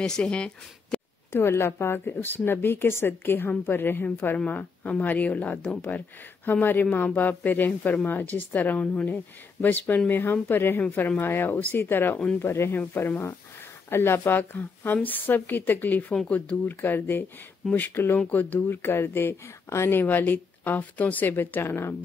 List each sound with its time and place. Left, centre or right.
0.0 s speech: centre
1.3 s speech: left